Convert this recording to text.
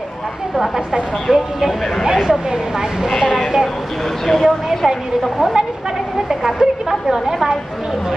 全部私たちの税金ですよね。一生懸命毎月働いて、給料明細見るとこんなに引かれてるってがっくりきますよね、毎月。